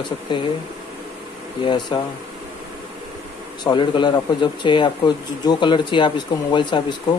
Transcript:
सकते हैं। ये ऐसा सॉलिड कलर आपको जब चाहिए, आपको जो कलर चाहिए आप इसको मोबाइल से आप इसको।